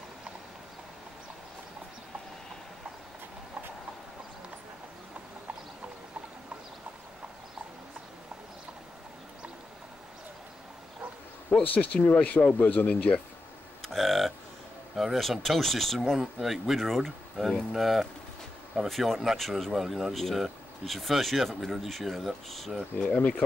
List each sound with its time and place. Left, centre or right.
11.6 s speech: left
13.8 s a sound: centre
15.0 s speech: centre
22.9 s speech: centre